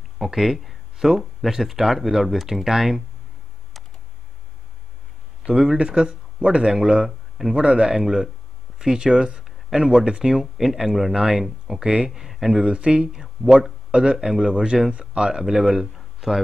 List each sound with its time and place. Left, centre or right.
0.2 s speech: centre
5.5 s speech: right
7.1 s speech: centre
7.5 s speech: right
8.0 s speech: centre
10.3 s speech: centre
12.6 s speech: right
13.1 s speech: centre